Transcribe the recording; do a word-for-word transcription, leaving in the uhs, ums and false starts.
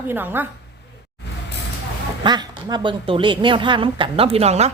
พี่น้องเนาะ มามาเบิ่งตัวเลขแนวทางน้ำกันเนาะพี่น้องเนาะ